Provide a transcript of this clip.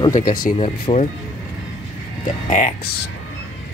I don't think I've seen that before. The axe.